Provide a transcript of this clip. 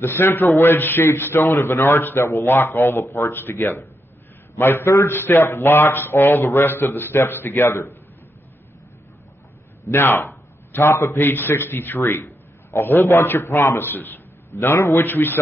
The central wedge-shaped stone of an arch that will lock all the parts together. My third step locks all the rest of the steps together. Now, top of page 63, a whole bunch of promises, none of which we